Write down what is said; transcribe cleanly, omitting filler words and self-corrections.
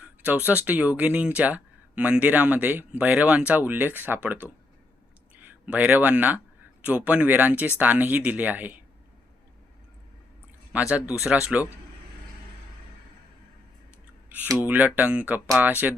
64 योगिनींच्या मंदिरामध्ये भैरवांचा उल्लेख सापडतो. भैरवांना 54 वीरांचे स्थानही दिले आहे. माझा दुसरा श्लोक. शूलटंकपाश.